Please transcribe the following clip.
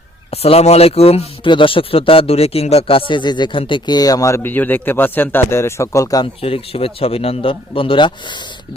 আসসালামু আলাইকুম প্রিয় দর্শক শ্রোতা, দূরে কিংবা কাছে যে যেখান থেকে আমার ভিডিও দেখতে পাচ্ছেন তাদের সকলকে আন্তরিক শুভেচ্ছা অভিনন্দন। বন্ধুরা,